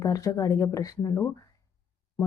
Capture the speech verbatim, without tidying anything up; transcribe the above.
తరచుగా అడిగే ప్రశ్నలు.